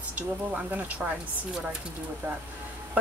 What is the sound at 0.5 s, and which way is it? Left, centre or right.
Speech, centre.